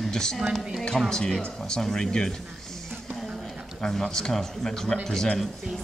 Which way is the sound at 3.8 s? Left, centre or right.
Centre.